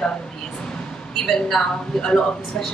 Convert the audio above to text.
Done these. Even now, a lot of, especially.